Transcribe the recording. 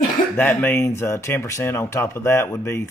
That means 10% on top of that would be